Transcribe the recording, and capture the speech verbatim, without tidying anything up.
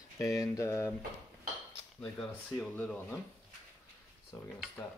And um, they've got a sealed lid on them. So we're going to start.